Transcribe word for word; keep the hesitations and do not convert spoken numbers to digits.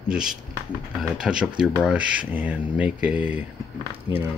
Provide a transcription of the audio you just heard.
Just uh, touch up with your brush and make a, you know,